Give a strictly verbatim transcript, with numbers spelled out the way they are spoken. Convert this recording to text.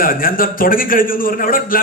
ഞാൻ ദാ തുടങ്ങിക്കഴിഞ്ഞു എന്ന് പറഞ്ഞാൽ അവിടെ.